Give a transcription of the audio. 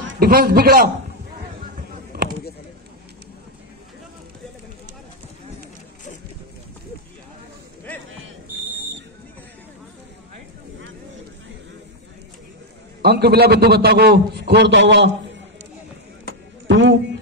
Defence बिगड़ा। अंक मिला बिंदुखत्ता को, स्कोर तो हुआ 2।